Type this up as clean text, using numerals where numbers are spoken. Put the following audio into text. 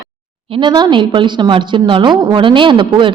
என்னதான் nail polish நம்ம அடிச்சிருந்தாலும் உடனே அந்த பூவை.